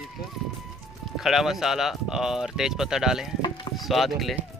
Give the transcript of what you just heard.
खड़ा मसाला और तेज़पत्ता डाले हैं स्वाद के लिए।